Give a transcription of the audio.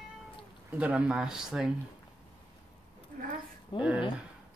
Done a mask thing. Mask?